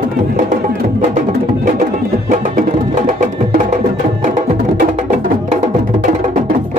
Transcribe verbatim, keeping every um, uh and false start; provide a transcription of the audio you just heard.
(no speech)